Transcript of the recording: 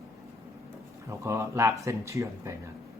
เราก็ลากเส้นเชื่อมไปนะ